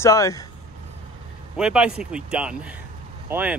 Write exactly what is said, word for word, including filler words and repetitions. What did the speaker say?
So we're basically done. I am.